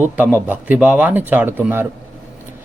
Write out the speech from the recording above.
తమ భక్తిభావాన్ని చాటుతున్నారు.